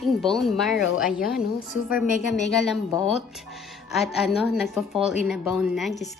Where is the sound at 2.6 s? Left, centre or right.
Centre.